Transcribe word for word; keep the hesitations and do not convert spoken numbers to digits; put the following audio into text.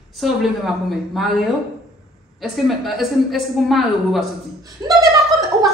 Sa w vle m fè makomè? Mare yo? Èske èske èske pou m mare yo pou yo pa soti? Non men makomè, ou pa.